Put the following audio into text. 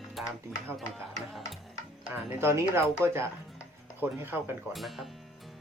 ตามที่เราต้องการนะครับ ในตอนนี้เราก็จะ คนให้เข้ากันก่อนนะครับ